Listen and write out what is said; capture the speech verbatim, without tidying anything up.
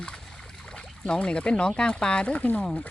หนองนี่ก็เป็นหนองกลางปลาเด้อพี่น้อง